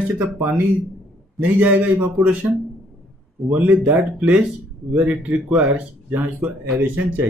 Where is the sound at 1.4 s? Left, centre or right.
Right.